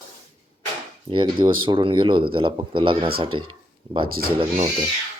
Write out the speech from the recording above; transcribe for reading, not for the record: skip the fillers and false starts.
एक दिवस सोडून गेलो होतो त्याला फक्त लग्नासाठी, भाचीचं लग्न होतं.